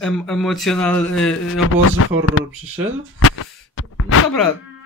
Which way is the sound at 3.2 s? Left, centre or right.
Left.